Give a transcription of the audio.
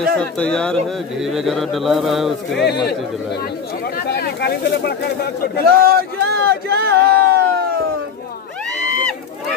सब तैयार है, घी वगैरह डला रहा है, उसके बाद माटी डलाएगा।